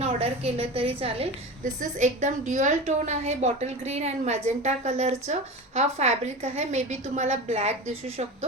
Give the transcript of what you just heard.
Order केलं तरी चालेल. दिस इज एकदम ड्युअल टोन आहे, bottle green and magenta कलरचं हा फॅब्रिक आहे. मे बी तुम्हाला ब्लॅक दिसू शकतो.